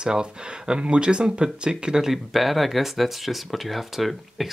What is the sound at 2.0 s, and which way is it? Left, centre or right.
Speech, centre.